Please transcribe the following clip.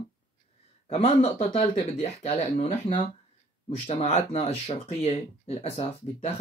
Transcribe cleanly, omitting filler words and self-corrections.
كمان نقطة ثالثة بدي أحكي عليها، إنه نحن مجتمعاتنا الشرقية للأسف بيتاخذ.